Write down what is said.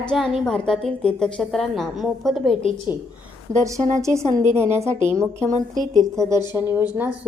राज्य आणि भारतातील तीर्थक्षेत्रांना मोफत भेटीची दर्शनाची संधी देण्यासाठी मुख्यमंत्री तीर्थदर्शन योजना.